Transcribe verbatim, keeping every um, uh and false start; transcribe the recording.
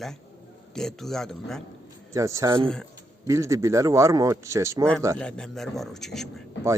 Diye duyadım ben. Yani sen bildi bileli var mı o çeşme orada? Ben bilenden beri var o çeşme.